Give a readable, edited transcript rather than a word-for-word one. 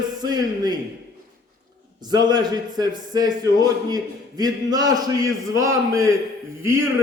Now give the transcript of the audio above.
Сильний. Залежить це все сьогодні від нашої з вами віри.